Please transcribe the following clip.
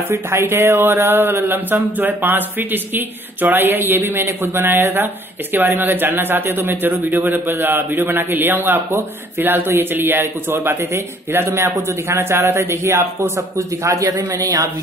Feet height है और lump sum जो है 5 फीट इसकी चौड़ाई है। ये भी मैंने खुद बनाया था। इसके बारे में अगर जानना चाहते हो तो मैं जरूर वीडियो बना के ले आऊंगा आपको। फिलहाल तो ये चलिए यार कुछ और बातें थे। फिलहाल तो मैं आपको जो दिखाना चाह रहा था, देखिए आपको सब कुछ दिखा दिया था मैंने यहाँ।